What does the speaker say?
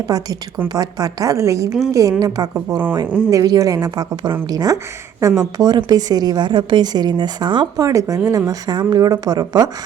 பார்த்துட்ருக்கோம் பார்ட் பார்ட்டாக. அதில் இங்கே என்ன பார்க்க போகிறோம், இந்த வீடியோவில் என்ன பார்க்க போகிறோம் அப்படின்னா, நம்ம போகிறப்பையும் சரி வர்றப்பையும் சரி, இந்த சாப்பாடுக்கு வந்து நம்ம ஃபேமிலியோடு போகிறப்போ.